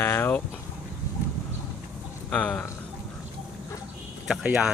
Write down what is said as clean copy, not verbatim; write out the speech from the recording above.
แล้ว จักรยาน